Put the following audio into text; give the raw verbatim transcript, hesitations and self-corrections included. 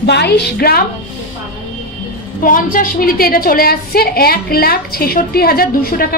বাইশ গ্রাম পঞ্চাশ মিলিতে এটা চলে আসছে এক লাখ ছেষট্টি হাজার দুশো টাকা।